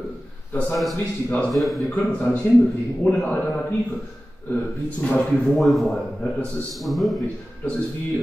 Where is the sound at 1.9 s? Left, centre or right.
Left.